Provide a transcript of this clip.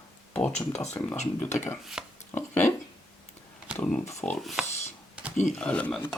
Po czym tasujemy naszą bibliotekę. Ok. To not false i elemental.